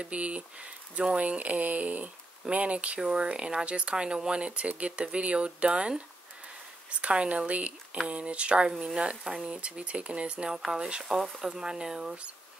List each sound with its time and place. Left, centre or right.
0.0 s speech: right
3.0 s speech: centre
8.6 s speech: centre